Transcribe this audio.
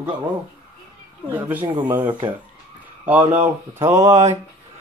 We've got them all. We've got every single Mario Kart. Oh no, I tell a lie.